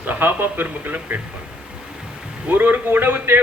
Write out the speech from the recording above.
சஹாபா பெருமக்களும் கேட்பாங்க. ஒருவருக்கு உணவு தேவை.